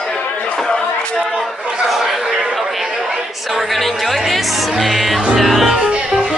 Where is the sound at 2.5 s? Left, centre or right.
Centre.